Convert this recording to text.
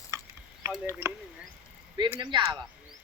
เข้าเลยไปนิดนึงนะ เบเป็นน้ำยาป่ะ